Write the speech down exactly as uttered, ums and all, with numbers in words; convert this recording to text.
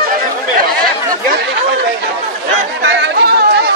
Ja, ik ga bij.